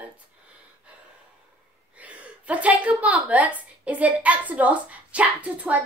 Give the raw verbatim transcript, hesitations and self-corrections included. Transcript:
The Ten Commandments is in Exodus chapter twenty.